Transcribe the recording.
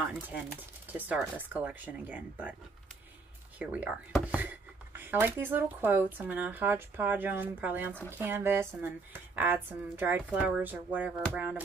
Not intend to start this collection again, but here we are. I like these little quotes. I'm going to hodgepodge them probably on some canvas and then add some dried flowers or whatever around them.